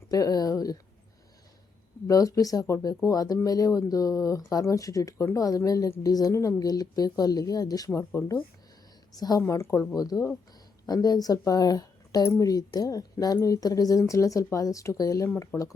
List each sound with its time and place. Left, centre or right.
0.1 s speech: left
2.0 s speech: left
7.9 s speech: left
9.1 s a woman's voice: left
9.5 s speech: left